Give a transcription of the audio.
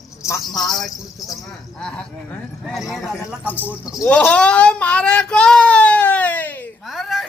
மாலை குடிச்சுட்டோமா? அதெல்லாம் கப்பு. ஓ மாரே கோய்.